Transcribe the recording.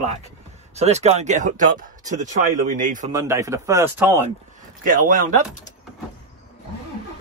Black. So let's go and get hooked up to the trailer we need for Monday for the first time. Let's get her wound up.